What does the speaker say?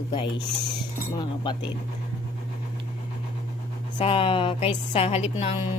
Guys, mga kapatid. Sa halip ng